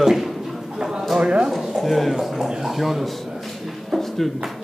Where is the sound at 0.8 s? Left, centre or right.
Centre.